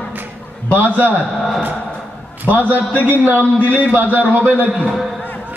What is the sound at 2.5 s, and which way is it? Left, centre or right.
A man's voice, left.